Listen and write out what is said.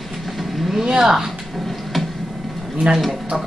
¡Mierda! A mí nadie me toca.